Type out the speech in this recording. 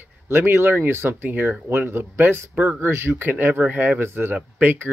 Let me learn you something here. One of the best burgers you can ever have is at a Baker.